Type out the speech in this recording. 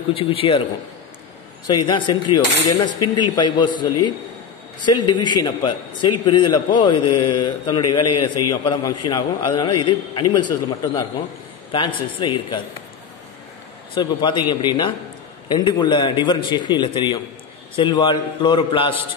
குச்சி குச்சியாக இருக்கும். ஸோ இதுதான் சென்ட்ரியோல். இது என்ன ஸ்பிண்டில் ஃபைபர்ஸ் சொல்லி செல் டிவிஷன் அப்போ, செல் பிரிதல் அப்போ இது தன்னுடைய வேலையை செய்யும். அப்போ தான் ஃபங்க்ஷன் ஆகும். அதனால இது அனிமல் செல்ஸில் மட்டும்தான் இருக்கும், பிளான்ட் செல்ஸில் இருக்காது. ஸோ இப்போ பார்த்தீங்க அப்படின்னா ரெண்டுக்குள்ள டிஃபரன்ஷியேஷன் இதில் தெரியும். Cell wall, chloroplast.